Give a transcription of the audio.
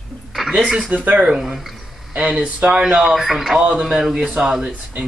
This is the third one, and it's starting off from all the Metal Gear Solids.